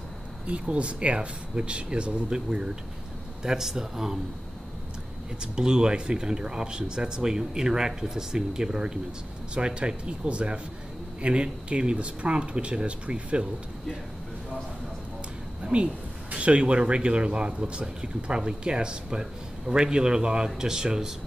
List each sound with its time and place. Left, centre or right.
0.5 s speech: right; by 4.2 s centre
5.4 s speech: centre
15.6 s speech: right